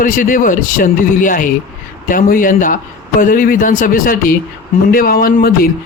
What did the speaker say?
परिषदेवर संधी दिली आहे. त्यामुळे यंदा परळी विधानसभेसाठी मुंडे भावांमधील.